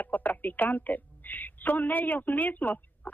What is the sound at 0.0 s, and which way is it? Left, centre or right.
Speech, left.